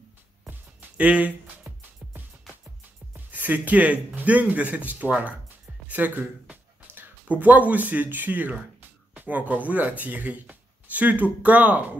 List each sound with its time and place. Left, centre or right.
0.5 s music: right
1.6 s music: right
3.3 s speech: right